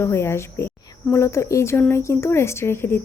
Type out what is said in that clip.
হয়ে আসবে। মূলত এই জন্যই কিন্তু রেস্টে রেখে দিতে।